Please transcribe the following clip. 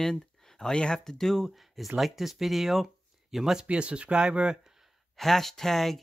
All you have to do is like this video. You must be a subscriber. Hashtag.